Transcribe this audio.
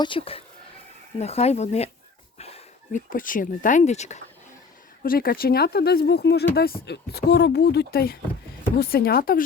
Очок, нехай вони відпочинуть. Да, індичка? Вже й каченята десь Бог може дасть, скоро будуть, та й гусенята вже.